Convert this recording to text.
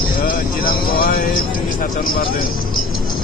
चिरां बेवहाय फुंनि 7थायावनो बारदों।